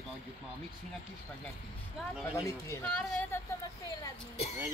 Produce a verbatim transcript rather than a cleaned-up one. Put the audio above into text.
Adjuk már a Mixinek is, meg neki is. Ja, Meg a Mikiének Három etettem meg fél ledni.